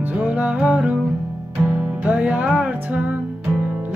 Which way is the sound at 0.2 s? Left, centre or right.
Centre.